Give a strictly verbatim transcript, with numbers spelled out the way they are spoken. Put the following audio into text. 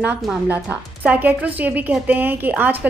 मामला था। साइकेट्रिस्ट ये भी कहते हैं कि आजकल।